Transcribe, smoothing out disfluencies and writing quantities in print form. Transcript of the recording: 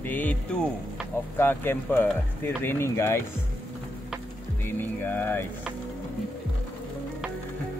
Day 2 of car camper. Still raining, guys. Raining, guys.